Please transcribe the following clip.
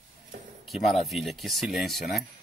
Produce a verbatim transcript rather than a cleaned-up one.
Que maravilha, que silêncio, né?